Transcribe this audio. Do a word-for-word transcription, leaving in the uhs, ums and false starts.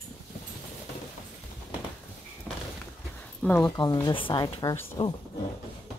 I'm gonna look on this side first. Oh.